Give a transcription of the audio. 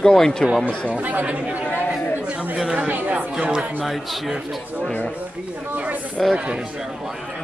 Going to them, so. I'm gonna go with night shift. Yeah. Okay.